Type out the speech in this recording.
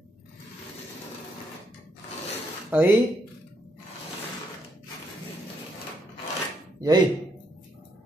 Ahí. Y ahí.